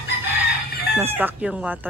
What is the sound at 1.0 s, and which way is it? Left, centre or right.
Speech, centre.